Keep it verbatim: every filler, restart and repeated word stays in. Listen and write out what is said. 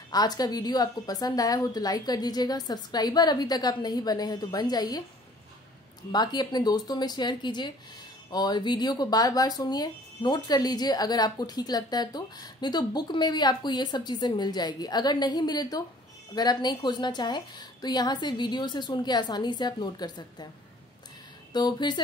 आज का वीडियो आपको पसंद आया हो तो लाइक कर दीजिएगा। सब्सक्राइबर अभी तक आप नहीं बने हैं तो बन जाइए। बाकी अपने दोस्तों में शेयर कीजिए और वीडियो को बार बार सुनिए, नोट कर लीजिए अगर आपको ठीक लगता है तो, नहीं तो बुक में भी आपको ये सब चीज़ें मिल जाएगी। अगर नहीं मिले तो, अगर आप नहीं खोजना चाहें तो यहाँ से वीडियो से सुन के आसानी से आप नोट कर सकते हैं। तो फिर से।